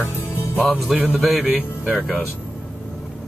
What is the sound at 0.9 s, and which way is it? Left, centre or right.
Speech, centre.